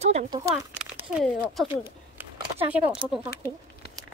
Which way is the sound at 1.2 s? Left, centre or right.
Centre.